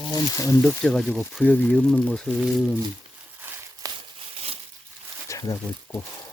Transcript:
언덕져 가지고 부엽이 없는 곳은 찾아보고 있고.